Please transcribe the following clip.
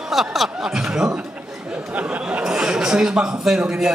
¿No? 6 bajo cero quería.